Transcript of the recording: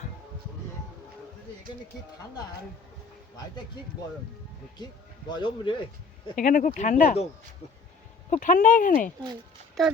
এখানে কি ঠান্ডা, আর বাড়িতে কি গরম, কি গরম রে। এখানে খুব ঠান্ডা, খুব ঠান্ডা এখানে। তো।